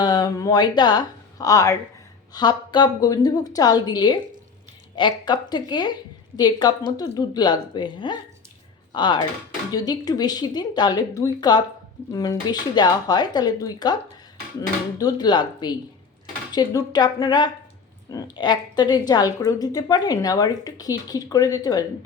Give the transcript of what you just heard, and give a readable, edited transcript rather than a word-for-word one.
ময়দা আর half cup Gobindobhog চাল দিলে 1 কাপ থেকে 1.5 কাপ মতো দুধ লাগবে। হ্যাঁ, আর যদি একটু বেশি দিন তাহলে 2 কাপ বেশি দেওয়া হয়, তাহলে 2 কাপ দুধ লাগবেই। সে দুধটা আপনারা একতারে জাল করেও দিতে পারেন, আবার একটু ক্ষীর ক্ষীর করে দিতে পারেন।